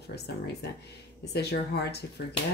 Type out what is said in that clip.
For some reason. It says you're hard to forget.